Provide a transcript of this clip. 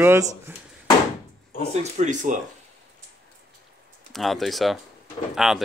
Was? This thing's pretty slow. I don't think so. I don't think.